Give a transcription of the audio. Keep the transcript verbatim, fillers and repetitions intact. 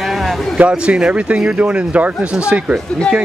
God's seen everything you're doing in darkness and secret. You can't